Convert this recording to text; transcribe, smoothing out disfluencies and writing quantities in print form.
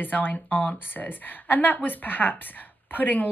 Design answers. And that was perhaps putting all